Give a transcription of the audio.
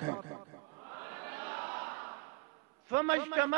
فما اجتمعنا۔